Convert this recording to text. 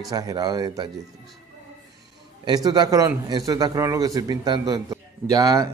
Exagerado de detallitos. Esto es Dacron, esto es Dacron lo que estoy pintando. Entonces, ya